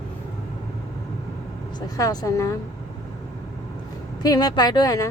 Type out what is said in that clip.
ใส่ข้าวใส่น้ำ พี่ไม่ไปด้วยนะ